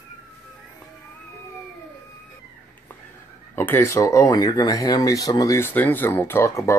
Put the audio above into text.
Okay, so Owen, you're going to hand me some of these things and we'll talk about